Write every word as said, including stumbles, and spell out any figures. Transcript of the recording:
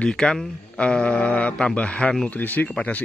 Berikan eh, tambahan nutrisi kepada si.